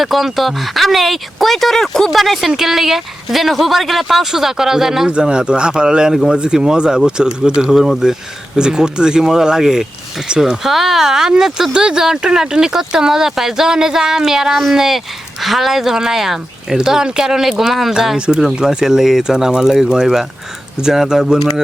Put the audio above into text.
কোন তো আপনি এই কৈতরের খুব বানাইছেন কেন লেগে, যেন হুবার গেলে পাও সোজা করা যায় না। বুঝছো না, তোমার আফার লাগে ঘুমাতে কি মজা, বুঝছো? করতে খবরের মধ্যে বুঝছি, করতে কি মজা লাগে, বুঝছো? হ্যাঁ, আপনি তো দুইজন টুনাটুনি করতে মজা পায়। যখন এই যে আমি আর আমনে হালাই যখন আয়াম তখন কারণে ঘুমাহান যায়। আমি ছোট তোমার ছেলে লাগে, তখন আমার লাগে ঘুমাইবা, জানা তোমার বোন।